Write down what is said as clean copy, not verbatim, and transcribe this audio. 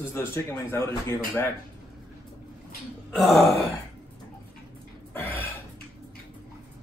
Was those chicken wings, I would have just gave them back. Ugh.